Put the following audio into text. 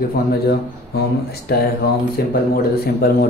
Phone में जो home style home simple mode है तो सिंपल मोड।